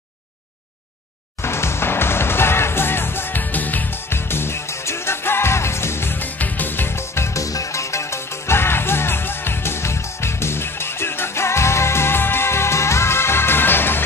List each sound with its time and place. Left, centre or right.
1.4 s music: left
4.1 s music: left
7.4 s music: left